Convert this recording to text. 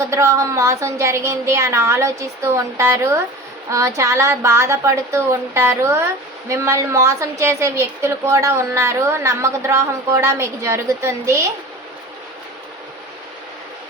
ద్రోహం, మోసం జరిగింది అని ఆలోచిస్తూ ఉంటారు. చాలా బాధపడుతూ ఉంటారు. మిమ్మల్ని మోసం చేసే వ్యక్తులు కూడా ఉన్నారు. నమ్మక ద్రోహం కూడా మీకు జరుగుతుంది.